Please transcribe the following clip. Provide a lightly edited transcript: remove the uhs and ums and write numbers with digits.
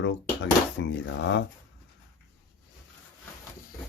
하겠습니다.